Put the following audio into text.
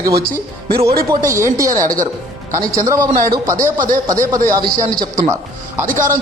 వచ్చి మీరు ఓడిపోతే ఏంటి అని అడగరు. కానీ చంద్రబాబు నాయుడు పదే పదే పదే పదే ఆ విషయాన్ని చెప్తున్నారు. అధికారం.